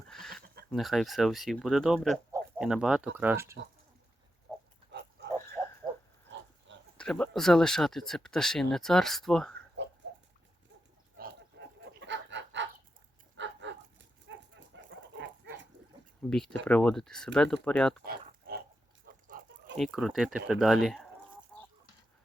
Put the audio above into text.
Нехай все у всіх буде добре і набагато краще. Треба залишати це пташине царство. Бігти приводити себе до порядку і крутити педалі.